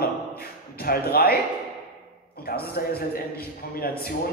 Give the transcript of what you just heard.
Und Teil 3, und das ist dann jetzt letztendlich die Kombination.